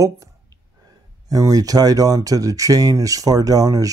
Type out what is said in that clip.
And we tied onto the chain as far down as